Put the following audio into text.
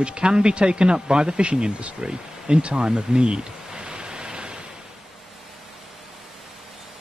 Which can be taken up by the fishing industry in time of need.